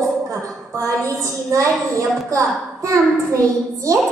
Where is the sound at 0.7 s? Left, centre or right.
Right.